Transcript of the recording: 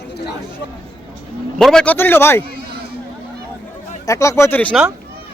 বড় ভাই কত নিল ভাই? 1,35,000 না?